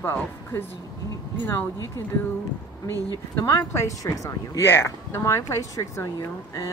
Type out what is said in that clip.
Both, because you know, you can do, I mean, the mind plays tricks on you. Yeah. The mind plays tricks on you.